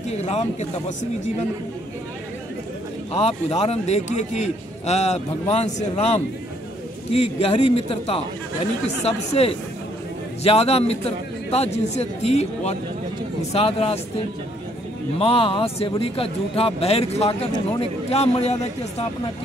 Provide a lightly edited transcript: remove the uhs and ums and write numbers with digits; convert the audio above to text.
राम के तपस्वी जीवन को। आप उदाहरण देखिए कि भगवान श्री राम की गहरी मित्रता, यानी कि सबसे ज्यादा मित्रता जिनसे थी वह निषाद राज थे। माँ सेवरी का जूठा बैर खाकर उन्होंने क्या मर्यादा की स्थापना की।